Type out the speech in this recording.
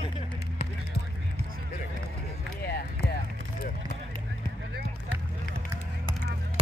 Yeah.